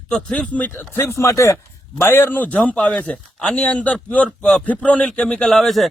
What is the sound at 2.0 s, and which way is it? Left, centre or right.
A man's voice, left.